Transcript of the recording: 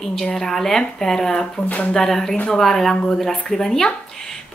In generale, per appunto andare a rinnovare l'angolo della scrivania.